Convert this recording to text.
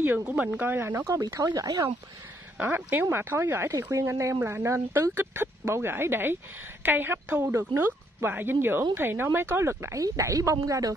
Vườn của mình coi là nó có bị thối rễ không. Đó, nếu mà thối rễ thì khuyên anh em là nên tưới kích thích bộ rễ để cây hấp thu được nước và dinh dưỡng thì nó mới có lực đẩy bông ra được.